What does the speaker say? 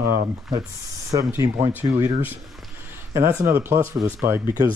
That's 17.2 liters. And that's another plus for this bike because